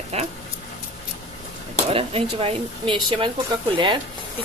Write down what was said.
Tá? Agora a gente vai mexer mais um pouco a colher.